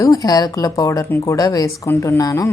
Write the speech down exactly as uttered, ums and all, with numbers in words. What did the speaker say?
యాలకుల పౌడర్ని కూడా వేసుకుంటున్నాను.